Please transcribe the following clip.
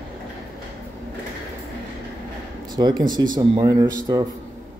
So I can see some minor stuff.